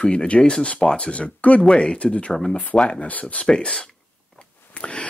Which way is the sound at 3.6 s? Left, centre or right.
Left.